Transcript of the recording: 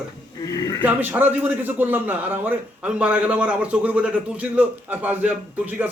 যে আমি সারা জীবনে কিছু করলাম না, আর আমি মারা গেলাম, আর আমার চোখের উপরে একটা তুলসী দিল, আর পাশ দিয়ে তুলসী গাছ।